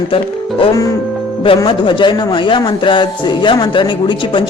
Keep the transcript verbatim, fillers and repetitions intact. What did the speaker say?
नंतर ओम ब्रह्मध्वजाय नमः या मंत्राचे या मंत्राने गुढीची पंच.